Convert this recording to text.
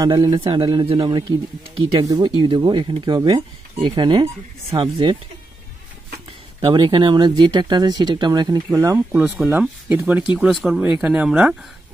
Underline আছে, আন্ডারলাইনের জন্য আমরা কি কি ট্যাগ দেবো? ইউ দেবো। এখানে কি হবে? এখানে সাবজেক্ট। তারপরে এখানে আমরা যে ট্যাগটা আছে সেই ট্যাগটা আমরা এখানে কি করলাম? ক্লোজ করলাম। এরপরে কি ক্লোজ করবো? এখানে আমরা